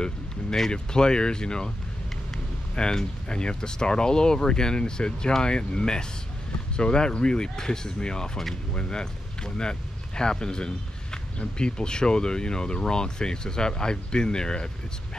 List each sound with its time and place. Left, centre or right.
0.7 s speech: left
2.7 s speech: centre